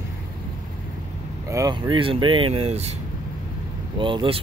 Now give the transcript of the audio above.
Well, reason being is, well, this